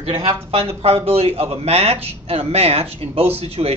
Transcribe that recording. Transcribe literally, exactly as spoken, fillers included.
You're gonna have to find the probability of a match and a match in both situations.